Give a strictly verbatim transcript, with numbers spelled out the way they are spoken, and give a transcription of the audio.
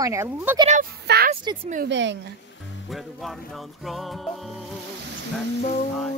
Look at how fast it's moving. Where the watermelons grow.